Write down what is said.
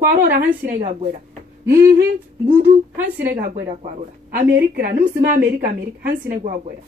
Kwaaro ra hansi no ay ga haggoy nd'a. Gudu, hansi no ay ga haggoy nd'a kwaaro ra. Amérique ra, ni ma si ma Amérique, Amérique, hansi no ay go haggoy nd'a.